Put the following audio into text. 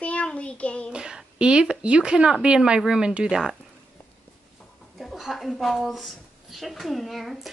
Family game. Eve, you cannot be in my room and do that. The cotton balls should be in there.